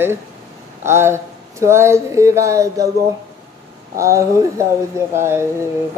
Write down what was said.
Try to.